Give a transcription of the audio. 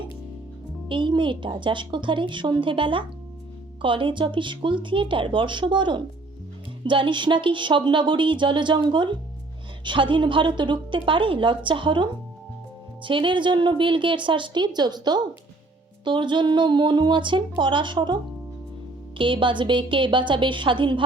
এই মেয়েটা যাস কোথারে সন্ধেবেলা? College, office, school, theatre, বর্ষবরণ। জানিস নাকি সব নগরী জলজঙ্গল? স্বাধীন ভারত রুখতে পারে লজ্জাহরণ? ছেলের জন্য বিল গেটস আর স্টিভ জবস তো, তোর জন্য মনু আছেন পরাশর। কে বাঁচবে, কে বাঁচাবে স্বাধীন?